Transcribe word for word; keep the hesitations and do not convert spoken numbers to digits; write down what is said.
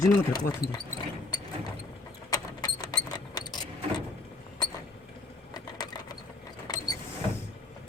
건 될 것 같은데.